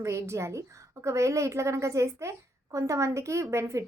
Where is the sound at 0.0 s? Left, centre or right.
Right.